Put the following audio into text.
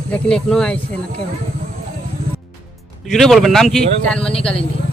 লেকিন এখনো আইছে না কেউ। জুড়ে বলবেন, নাম কি? চানমণি কালিন্দি।